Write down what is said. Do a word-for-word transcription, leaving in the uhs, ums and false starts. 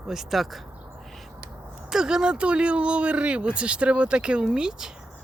Ось так. Так Анатолій ловить рибу. Це ж треба таке вміть.